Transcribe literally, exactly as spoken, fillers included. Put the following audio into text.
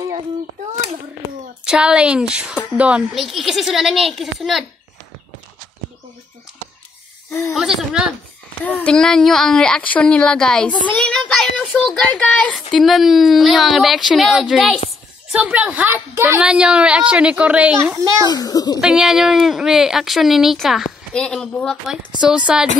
Challenge hotdog. Kasi sunod na ni, kasi sunod. Ano sa sunod? Tingnan nyo ang reaction nila, guys. Bumili na tayo ng sugar, guys. Tingnan nyo ang reaction ni Audrey. Guys, sobrang hot, guys. Tingnan nyo ang reaction ni Coreng. Milk. Tingnan nyo ang reaction ni Nika. Eh, mabuhak ko. So sad.